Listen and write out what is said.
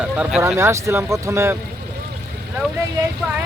তারপর আমি আসছিলাম প্রথমে।